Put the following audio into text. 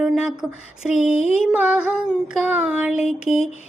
నాకు శ్రీ మహంకాళికి.